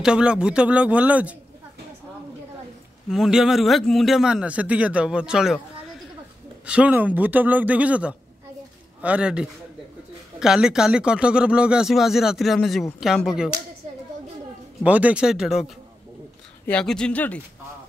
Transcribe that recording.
ଭୂତ ବ୍ଲଗ, ଭୂତ ବ୍ଲଗ ଭଲ ଲାଗୁଛି। ମୁଣ୍ଡିଆ ମାରିବୁ? ହେ, ମୁଣ୍ଡିଆ ମାରନା, ସେତିକି ତ ଚଳିବ। ଶୁଣୁ, ଭୂତ ବ୍ଲଗ ଦେଖୁଛ ତ? ହଁ, ରେଡ଼ି। କାଲି କଟକର ବ୍ଲଗ ଆସିବ। ଆଜି ରାତିରେ ଆମେ ଯିବୁ କ୍ୟାମ୍ପ ପକେଇବାକୁ। ବହୁତ ଏକ୍ସାଇଟେଡ଼। ଓକେ, ୟାକୁ ଚିହ୍ନିଛଟି?